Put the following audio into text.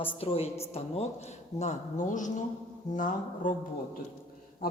Настроїть станок на нужну нам роботу.